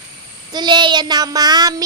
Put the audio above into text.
ತುಲೆ ಎನ್ನ ಮಾಮಿ.